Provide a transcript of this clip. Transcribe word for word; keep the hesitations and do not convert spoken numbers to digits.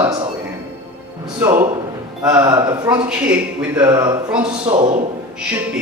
Of him. So uh, the front kick with the front sole should be.